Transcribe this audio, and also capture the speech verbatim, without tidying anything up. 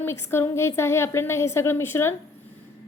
Mix करून घ्यायचं आहे आपल्याला हे सगळं मिश्रण.